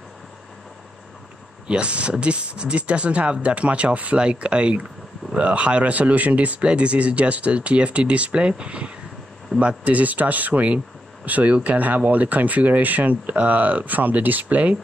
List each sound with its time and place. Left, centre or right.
1.7 s speech: right